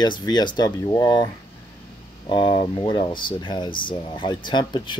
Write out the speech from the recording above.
VSWR. What else? It has high temperature.